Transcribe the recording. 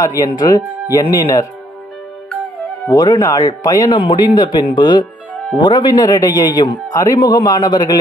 என்று எண்ணினர். ஒரு நாள் பயணம் முடிந்த பின்பு உறவினரிடையேயும் அறிமுகமானவர்களிடையேயும்.